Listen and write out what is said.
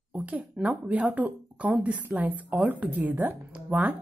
Okay, now we have to count these lines all together. 1,